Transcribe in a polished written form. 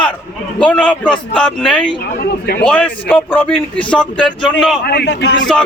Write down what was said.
কোনো প্রস্তাব নেই। বয়স্ক প্রবীণ কৃষকদের জন্য কৃষক।